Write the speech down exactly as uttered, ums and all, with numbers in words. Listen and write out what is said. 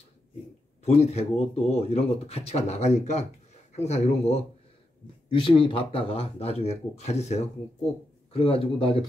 돈이 되고 또 이런 것도 가치가 나가니까 항상 이런 거 유심히 봤다가 나중에 꼭 가지세요. 꼭 그래가지고 나중에.